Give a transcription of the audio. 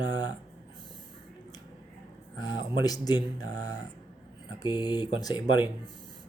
Na umalis din, nakikuan sa iba rin.